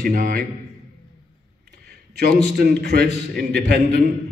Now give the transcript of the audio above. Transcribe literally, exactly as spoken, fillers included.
Nine. Johnston Chris, Independent.